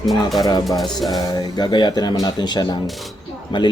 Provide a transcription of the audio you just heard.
Mga Harabas, ay gagayatin naman natin siya ng